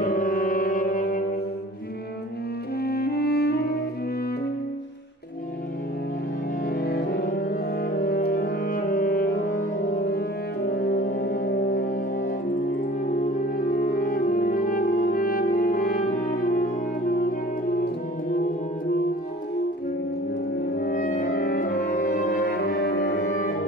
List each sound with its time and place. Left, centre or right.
0.0 s music: left
2.8 s music: left
6.8 s music: left
20.7 s music: left